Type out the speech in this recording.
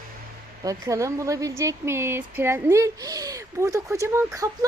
Bakalım bulabilecek miyiz? Nil, burada kocaman kaplan.